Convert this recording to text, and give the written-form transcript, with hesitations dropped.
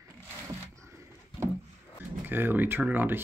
Okay, let me turn it on to